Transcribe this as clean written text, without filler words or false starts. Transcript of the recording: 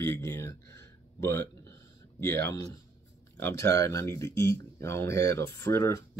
Again. But yeah, I'm tired and I need to eat. I only had a fritter.